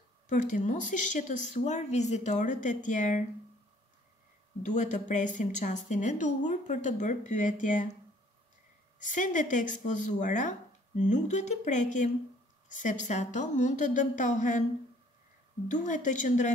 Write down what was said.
për të mos i shqetësuar vizitorët e tjerë. Duhet të presim çastin e duhur për të bërë pyetje. Sendet e ekspozuara nuk duhet t'i prekim, sepse ato mund të dëmtohen. Duhet të qëndrojmë.